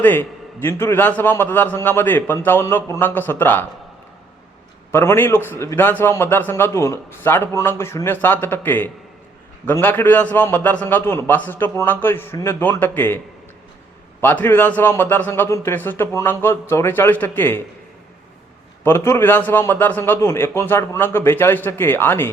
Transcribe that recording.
जिंतूर विधानसभा मतदारसंघामध्ये 55.17, परभणी विधानसभा मतदारसंघातून 60.07%, गंगाखेड विधानसभा मतदारसंघातून 62.02%, पाथरी विधानसभा मतदारसंघातून 63.44%, परतूर विधानसभा मतदारसंघातून 59.42% आणि.